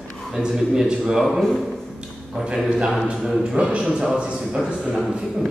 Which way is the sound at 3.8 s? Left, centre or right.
Centre.